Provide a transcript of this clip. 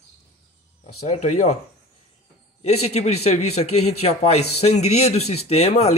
Tá certo aí, ó. Esse tipo de serviço aqui a gente já faz sangria do sistema.